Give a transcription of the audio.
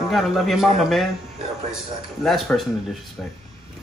You gotta love your mama, man. There are places I can Last person to disrespect.